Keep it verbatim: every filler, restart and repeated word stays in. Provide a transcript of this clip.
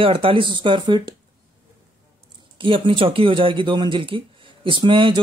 अड़तालीस square feet की अपनी चौकी हो जाएगी दो मंजिल की। इसमें जो।